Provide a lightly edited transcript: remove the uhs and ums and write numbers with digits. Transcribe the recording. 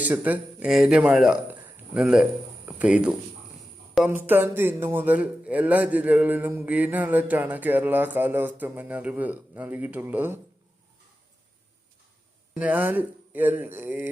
പ്രദേശത്ത് നേരിയ മഴ ഇന്നലെ പെയ്തു. സംസ്ഥാനത്ത് ഇന്നു മുതൽ എല്ലാ ജില്ലകളിലും ഗ്രീൻ അലർട്ടാണ് കേരള കാലാവസ്ഥ മുന്നറിയിപ്പ് നൽകിയിട്ടുള്ളത്. അതിനാൽ.